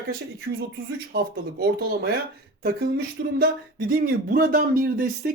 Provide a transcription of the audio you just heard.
Arkadaşlar 233 haftalık ortalamaya takılmış durumda. Dediğim gibi buradan bir destek.